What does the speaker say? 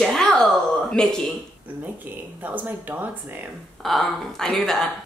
Michelle. Mickey. Mickey. That was my dog's name. I knew that.